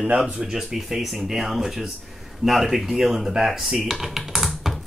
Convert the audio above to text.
The nubs would just be facing down, which is not a big deal in the back seat.